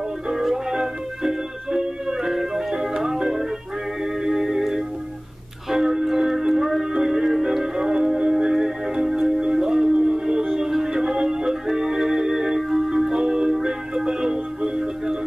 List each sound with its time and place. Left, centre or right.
0.3 s music: centre
12.6 s music: centre